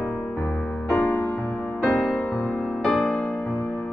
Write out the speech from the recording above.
(no speech)